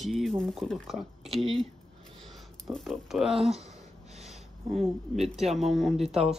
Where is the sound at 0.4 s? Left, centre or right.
Centre.